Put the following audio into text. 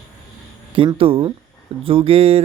কিন্তু যুগের।